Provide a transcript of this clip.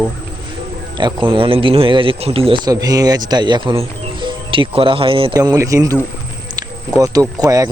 এখন অনেক দিন হয়ে গেছে, খুঁটিগুলো সব ভেঙে গেছে, তাই এখনও ঠিক করা হয়নি। জঙ্গলে কিন্তু গত কয়েক।